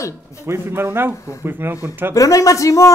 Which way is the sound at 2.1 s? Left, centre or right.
Left.